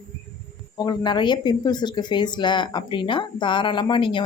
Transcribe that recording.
உங்களுக்கு நிறைய பிம்பிள்ஸ் இருக்குது ஃபேஸில் அப்படின்னா தாராளமாக நீங்கள்.